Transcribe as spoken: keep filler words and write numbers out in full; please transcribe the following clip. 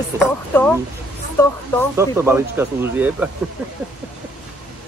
Z tohto, z tohto, Z tohto balíčka služieb.